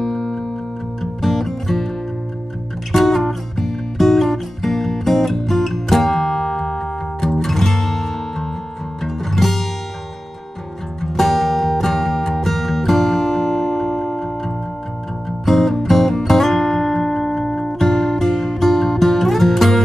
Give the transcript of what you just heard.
(no speech)